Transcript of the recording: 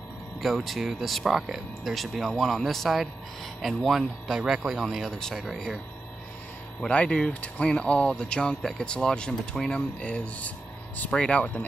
go to the sprocket. There should be one on this side and one directly on the other side right here. What I do to clean all the junk that gets lodged in between them is spray it out with an